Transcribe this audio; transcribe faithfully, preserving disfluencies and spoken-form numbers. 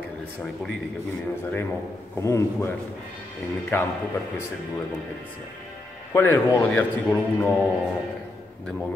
Le elezioni politiche, quindi noi saremo comunque in campo per queste due competizioni. Qual è il ruolo di Articolo uno del Movimento?